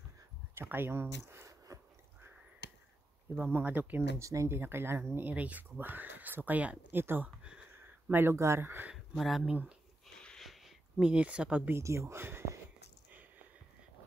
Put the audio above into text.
Tsaka yung ibang mga documents na hindi na kailangan ni-erase ko ba. So kaya ito, may lugar, maraming minutes sa pag-video.